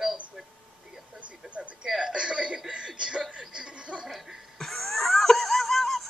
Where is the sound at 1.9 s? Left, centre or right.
Centre.